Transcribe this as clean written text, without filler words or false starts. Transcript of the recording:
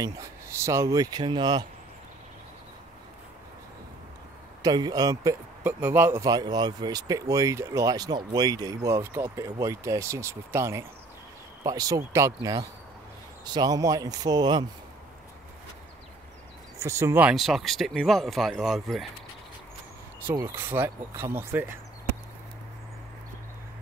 So we can put my rotavator over it. It's a bit weed, like it's not weedy, well, it's got a bit of weed there since we've done it, but it's all dug now. So I'm waiting for some rain so I can stick my rotavator over it. It's all the crap what come off it.